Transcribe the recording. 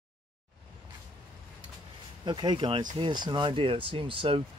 Okay guys, here's an idea. It seems so